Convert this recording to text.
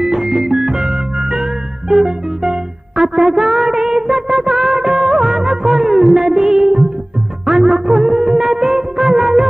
అతగాడే సతగాడు అనుకున్నది అనుకున్నది కలలో.